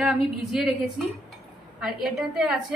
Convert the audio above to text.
আমি ভিজিয়ে রেখেছি। আর এটাতে আছে।